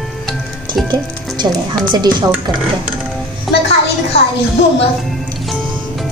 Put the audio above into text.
ठीक है, चलें हम इसे डिश आउट करते हैं। मैं खाली भी खा रही हूँ मम्मा।